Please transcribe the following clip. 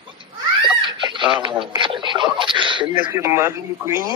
تٔمِس چھِ مَزٕ کُنی۔